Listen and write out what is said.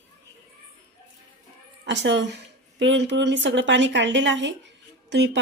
असं पिळून पिळून मी सगळं पाणी काढलेलं आहे. तुम्ही.